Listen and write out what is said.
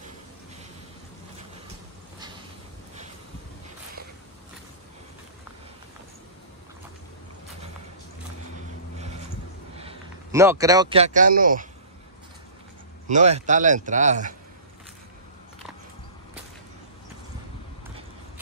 No, creo que acá no está la entrada.